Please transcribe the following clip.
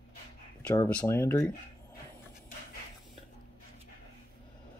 Jarvis Landry.